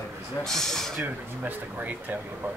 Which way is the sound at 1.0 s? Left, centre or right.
Right.